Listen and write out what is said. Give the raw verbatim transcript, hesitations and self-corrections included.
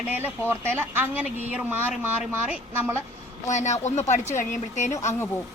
ഫോർത്തേൽ അങ്ങനെ ഗിയർ മാറി മാറി മാറി നമ്മൾ പിന്നെ ഒന്ന് പഠിച്ചു കഴിയുമ്പോഴത്തേനും അങ്ങ് പോകും.